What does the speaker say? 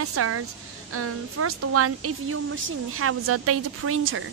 Methods. First one, if your machine have the date printer.